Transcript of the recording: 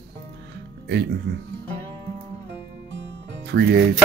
8 3/8.